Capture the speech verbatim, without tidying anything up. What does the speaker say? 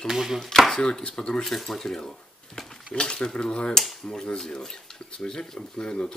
Что можно сделать из подручных материалов. И вот что я предлагаю можно сделать. Взять обыкновенную.